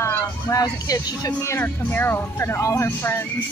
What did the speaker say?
When I was a kid, she took me in her Camaro in front of all her friends.